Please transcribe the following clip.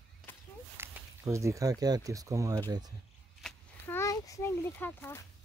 कुछ दिखा क्या, किसको मार रहे थे? हाँ, एक स्नेक दिखा था।